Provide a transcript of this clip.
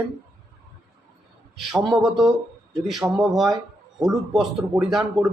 সম্ভবত যদি সম্ভব হয় হলুদ বস্ত্র পরিধান করবেন।